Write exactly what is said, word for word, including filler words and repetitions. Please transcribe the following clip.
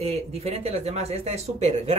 Eh, diferente a las demás. Esta es súper grande.